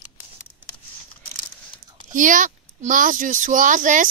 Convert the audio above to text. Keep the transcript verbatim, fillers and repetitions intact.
Hier Mario Suarez.